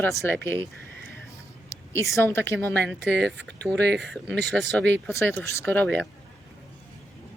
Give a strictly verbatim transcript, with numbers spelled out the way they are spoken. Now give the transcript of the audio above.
Coraz lepiej. I są takie momenty, w których myślę sobie, i po co ja to wszystko robię?